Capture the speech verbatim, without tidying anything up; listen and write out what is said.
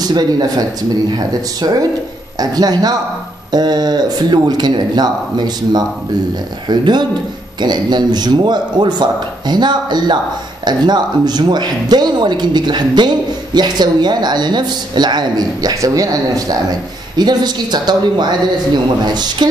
بالنسبة لنا في هذا التمرين هذا تسعود، عندنا هنا آه، في الأول كان عندنا ما يسمى بالحدود، كان عندنا المجموع والفرق. هنا لا، عندنا مجموع حدين، ولكن ديك الحدين يحتويان على نفس العامل، يحتويان على نفس العامل. إذا فاش كيتعطاو لي معادلات اللي هما بهذا الشكل.